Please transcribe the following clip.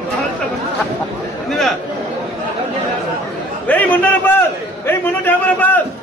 1300 రూపాయలు, 1350 రూపాయలు.